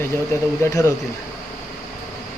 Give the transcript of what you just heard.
ह्याच्यावरती आता उद्या ठरवतील.